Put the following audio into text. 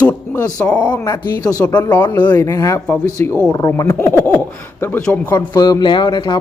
สุดเมื่อ 2 นาทีสดๆร้อนๆเลยนะฮะฟาบริซิโอโรมาโน ท่านผู้ชม confirm แล้วนะครับ